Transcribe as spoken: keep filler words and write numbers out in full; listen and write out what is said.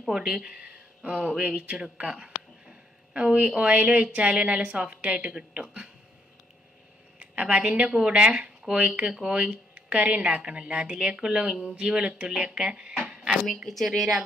പൊടി വേവിച്ചെടുക്കാം. ഓയിൽ ഒഴിച്ചാൽ നല്ല സോഫ്റ്റായിട്ട് കിട്ടും. അപ്പം അതിന്റെ കൂടെ കോഴിക്ക് കോഴിക്കറി ഉണ്ടാക്കണമല്ലോ, അതിലേക്കുള്ള ഇഞ്ചി വെളുത്തുള്ളിയൊക്കെ അമ്മി ചെറിയൊരു.